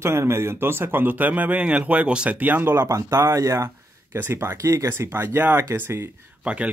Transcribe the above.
En el medio. Entonces, cuando ustedes me ven en el juego seteando la pantalla, que si para aquí, que si para allá, que si para que el